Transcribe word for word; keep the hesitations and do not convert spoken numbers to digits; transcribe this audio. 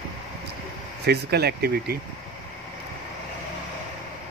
Physical activity.